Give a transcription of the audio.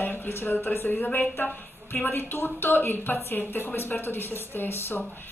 Semplice, la dottoressa Elisabetta. Prima di tutto il paziente come esperto di se stesso.